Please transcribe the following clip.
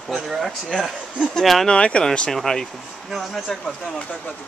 By the rocks, yeah. Yeah, I know. I could understand how you could. No, I'm not talking about them. I'm talking about the